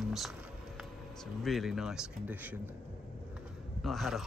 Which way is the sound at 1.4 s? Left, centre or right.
Centre.